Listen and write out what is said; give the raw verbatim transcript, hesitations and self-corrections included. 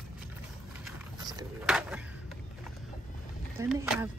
It's gonna be whatever. Then they have